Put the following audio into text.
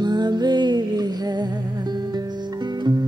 My baby has.